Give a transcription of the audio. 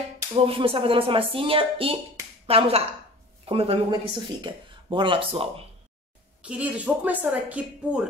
Vamos começar a fazer nossa massinha e vamos lá. Como é que isso fica? Bora lá, pessoal. Queridos, vou começar aqui por